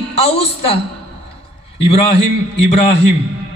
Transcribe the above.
Austa. İbrahim İbrahim.